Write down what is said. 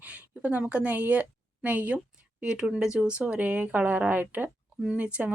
ഇപ്പോൾ നമുക്ക് നെയ്യും ബീട്രൂട്ടിന്റെ ജ്യൂസും ഒരേ കളറായിട്ട് ഒന്നിച്ചങ്ങ്.